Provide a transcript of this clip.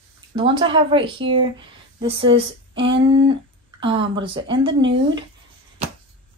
The ones I have right here, this is in, what is it? In the Nude.